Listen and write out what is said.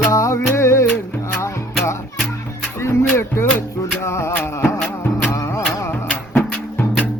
लावेन आता सिमेंट चुना.